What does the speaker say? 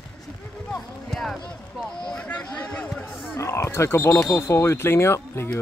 Ja, trykker Bonhoeffer for utligninga. Ligger jo.